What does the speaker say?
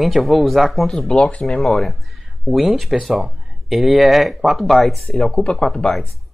Int eu vou usar quantos blocos de memória? O int, pessoal, ele é 4 bytes, ele ocupa 4 bytes.